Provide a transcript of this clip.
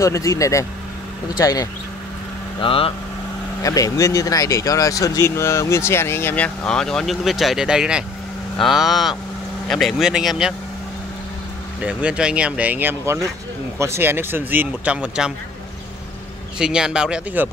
Sơn nó zin này đây, những cái chày này. Đó, em để nguyên như thế này để cho sơn zin nguyên xe này anh em nhé. Đó, có những cái vết chày đây đây này. Đó, em để nguyên anh em nhé. Để nguyên cho anh em, để anh em có nước con xe nước sơn zin 100%. Xi nhan bao rẽ tích hợp.